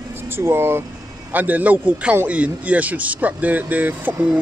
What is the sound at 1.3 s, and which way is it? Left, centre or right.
A man's voice, right.